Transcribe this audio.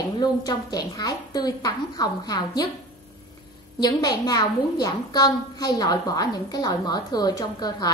Luôn trong trạng thái tươi tắn hồng hào nhất. Những bạn nào muốn giảm cân hay loại bỏ những cái loại mỡ thừa trong cơ thể.